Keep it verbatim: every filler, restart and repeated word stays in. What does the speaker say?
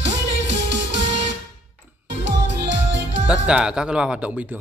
Tất cả các cái loa hoạt động bình thường.